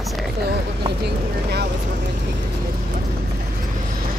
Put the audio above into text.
So what we're going to do here now is we're going to take her to the.